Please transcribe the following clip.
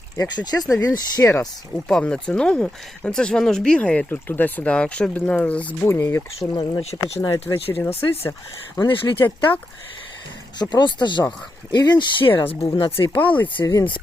Якщо чесно, він ще раз упав на цю ногу. Ну це ж воно ж бігає тут туди-сюди. А якщо б з Боні, якщо наче починають ввечері носитися, вони ж літять так, що просто жах. І він ще раз був на цій палиці, він.